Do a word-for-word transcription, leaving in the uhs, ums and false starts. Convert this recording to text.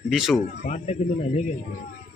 বিশু। পাটটা কিন্তু নেমে গেছে।